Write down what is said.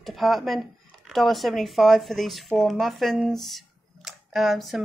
department. $1.75 for these four muffins. Some